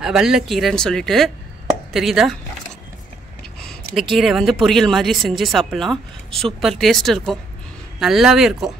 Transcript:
வெள்ளைக்கீரைன்னு சொல்லிட்டு தெரியுதா? இந்த கீரை வந்து பொரியல் மாதிரி செஞ்சு சாப்பிட்லாம். சூப்பர் டேஸ்ட் இருக்கும், நல்லாவே இருக்கும்.